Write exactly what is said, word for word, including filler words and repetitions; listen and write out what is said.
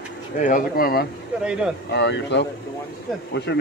Hey, how's it going, man? Good, how you doing? All right, yourself? The ones? Good. What's your name?